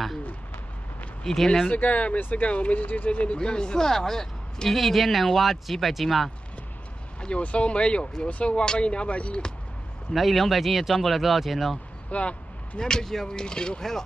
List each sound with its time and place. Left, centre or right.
1.2 s speech: centre
1.7 s speech: left
3.3 s speech: centre
7.2 s speech: left
10.1 s speech: centre
12.1 s a sound: left
12.8 s speech: centre